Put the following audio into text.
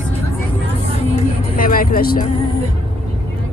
Merhaba arkadaşlar.